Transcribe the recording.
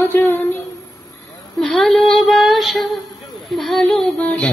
রজনী ভালোবাসা ভালোবাসা।